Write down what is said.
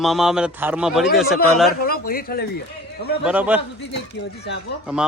મામા અમારે થારમાં ભરી દેશે કલર, બરોબર.